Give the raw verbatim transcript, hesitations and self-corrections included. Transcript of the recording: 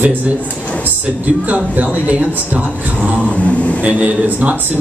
Visit Saduka Belly Dance dot com. And it is not